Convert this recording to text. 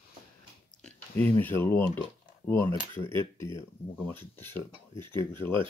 Ihmisen luonne, kun se etsii ja mukava sitten se, iskeekö se.